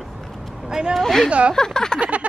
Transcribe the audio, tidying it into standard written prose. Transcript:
I know. There you go.